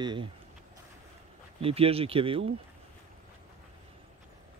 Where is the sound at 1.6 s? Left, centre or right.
Right.